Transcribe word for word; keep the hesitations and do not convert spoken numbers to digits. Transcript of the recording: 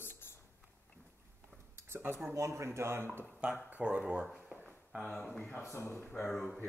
So as we're wandering down the back corridor, uh, we have some of the Puero here.